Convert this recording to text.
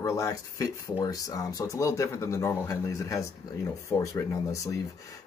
Relaxed Fit Force. So it's a little different than the normal Henleys. It has, you know, Force written on the sleeve.